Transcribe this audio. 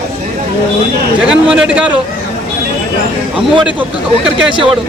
జగన్మోహన్ రెడ్డి గారు అమ్మఒడికి ఒక్కరికే వేసేవాడు.